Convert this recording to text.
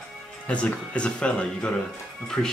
As a fella, you gotta appreciate.